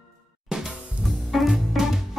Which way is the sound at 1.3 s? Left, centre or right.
Centre.